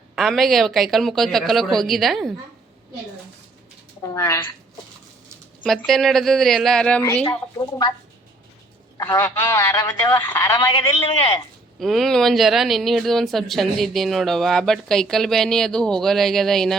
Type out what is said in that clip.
ಆಮ್ಯಾಗ ಕೈಕಾಲು ಮುಖ ತಕೊಳಕ್ ಹೋಗಿದ. ಮತ್ತೆ ನಡ್ದದ್ರಿ? ಎಲ್ಲ ಆರಾಮ್ರಿ? ಹ್ಮ್, ಆರಾಮದೇವ. ಆರಾಮಾಗ್ಯದಿಲ್ಲ ನಿನ್ಗ? ಒಂದ್ ಜರ ನಿನ್ನೆ ಹಿಡ್ದು ಒಂದ್ ಸ್ವಲ್ಪ ಚಂದ ಇದ್ದೀನಿ ನೋಡವ್ವ. ಬಟ್ ಕೈಕಾಲ್ ಬ್ಯಾನಿ ಅದು ಹೋಗಲಾಗ್ಯದ ಇನ್ನ.